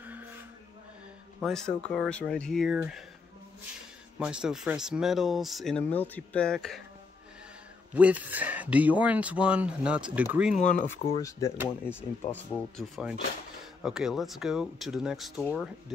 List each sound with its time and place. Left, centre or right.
1.4 s speech: centre
4.2 s speech: centre
7.9 s speech: centre
10.6 s speech: left
11.2 s speech: centre